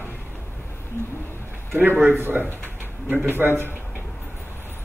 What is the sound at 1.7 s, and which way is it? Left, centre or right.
A man's voice, right.